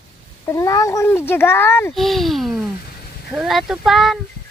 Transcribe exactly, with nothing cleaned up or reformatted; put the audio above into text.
Tenang, ku dijagaan. Hmm. Heuh atuh, Pan.